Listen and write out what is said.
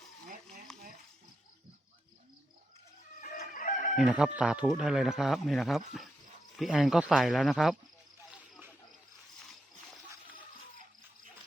นี่นะครับ สาธุได้เลยนะครับ นี่นะครับ พี่แอนก็ใส่แล้วนะครับ